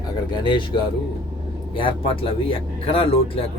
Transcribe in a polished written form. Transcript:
అక్కడ గణేష్ గారు ఏర్పాట్లు అవి ఎక్కడా లోటు లేకుండా.